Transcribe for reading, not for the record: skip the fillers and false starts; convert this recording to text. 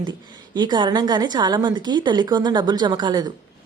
ఈ కారణంగానే చాలా మందికి తల్లికి వందనం డబ్బులు జమ కాలేదు.